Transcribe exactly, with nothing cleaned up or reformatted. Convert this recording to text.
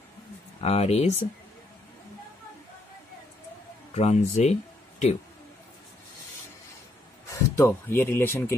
R is transitive. तो ये relation के।